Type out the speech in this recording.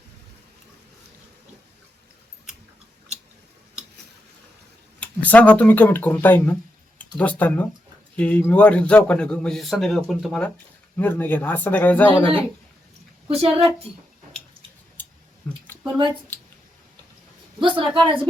सांगा तुम्ही कमेंट करून ताईंनो, दोस्तांनो, की मी वारीत जाऊ का नाही, म्हणजे संध्याकाळपर्यंत मला निर्णय घ्यायला. आज संध्याकाळी जावं लागेल. नाही, हुशार लागते पण दुसरा काढायचं.